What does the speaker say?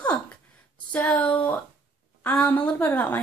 Cook. So, a little bit about my